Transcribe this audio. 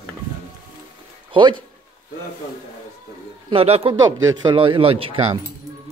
Hogy? Na, de akkor dobd őt föl, Lancsikám.